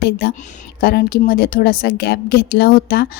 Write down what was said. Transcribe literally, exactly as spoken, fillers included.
एकदा, कारण की मध्ये थोडासा गॅप घेतला होता.